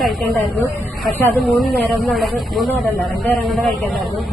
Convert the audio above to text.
കഴിക്കണ്ടായിരുന്നു. പക്ഷെ അത് 3 നേരം എന്നുള്ളത്, 3 നേരമല്ല, 2 നേരം കൊണ്ട് കഴിക്കണ്ടായിരുന്നു.